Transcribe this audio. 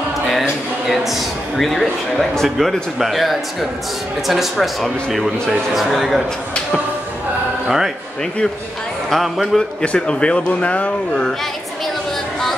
And it's really rich. I like it. Is it good? Is it bad? Yeah, it's good. It's an espresso. Obviously, you wouldn't say it's bad. It's really good. All right, thank you. Is it available now or? Yeah, it's available at all